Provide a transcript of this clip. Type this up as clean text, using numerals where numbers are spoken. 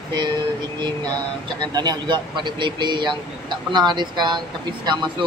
Saya ingin ucapkan tahniah juga kepada player-player yang tak pernah ada sekarang tapi sekarang masuk.